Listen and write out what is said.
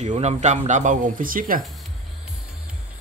1.500.000 đã bao gồm phí ship nha.